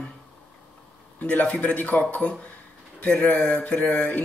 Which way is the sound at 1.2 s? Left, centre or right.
Left.